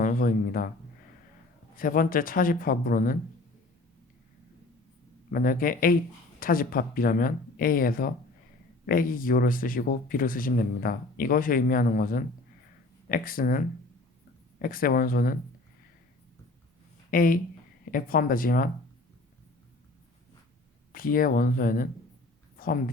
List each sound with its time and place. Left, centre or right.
0.0 s speech: left
1.7 s speech: left
5.3 s speech: left
14.6 s speech: left
17.1 s speech: left
20.9 s speech: left
22.5 s a sound: left